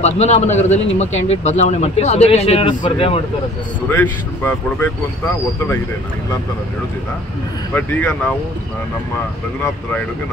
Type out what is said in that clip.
ಪದ್ಮನಾಭನಗರದಲ್ಲಿ ನಿಮ್ಮ ಕ್ಯಾಂಡಿಡೇಟ್ ಬದಲಾವಣೆ ಮಾಡ್ತೀರಾ? ಅದೇ ಕ್ಯಾಂಡಿಡೇಟ್ ಸ್ಪರ್ಧೆ ಮಾಡ್ತಾರೆ ಸರ್. ಸುರೇಶ್ ಕೊಡಬೇಕು ಅಂತ ಒತ್ತಡ ಇದೆ, ನಾನು ಇಲ್ಲ ಅಂತ ನಾನು ಹೇಳುದಿಲ್ಲ. ಬಟ್ ಈಗ ನಾವು ನಮ್ಮ ರಘುನಾಥ್ ರಾಯುಡುಗೆ.